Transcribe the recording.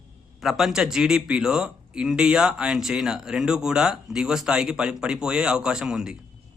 ప్రపంచ జీడిపిలో India and China రెండు కూడా దిగువ స్థాయికి పడిపోయే అవకాశం ఉంది.